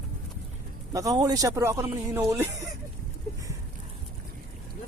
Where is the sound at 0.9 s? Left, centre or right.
Centre.